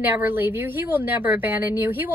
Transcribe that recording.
Never leave you. He will never abandon you. He will